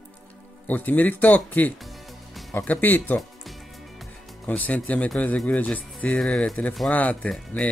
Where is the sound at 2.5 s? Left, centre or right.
Left.